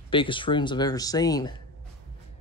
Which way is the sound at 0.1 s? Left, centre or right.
Centre.